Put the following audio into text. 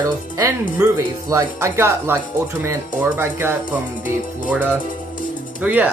And movies, like I got like Ultraman Orb I got from the Florida. So yeah.